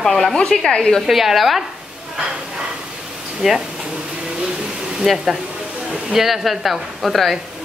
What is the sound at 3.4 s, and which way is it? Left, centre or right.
Speech, centre.